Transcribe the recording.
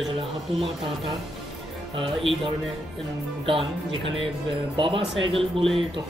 হাকুমা তাতা, এই ধরনের গান, যেখানে বাবা স্যাগল বলে।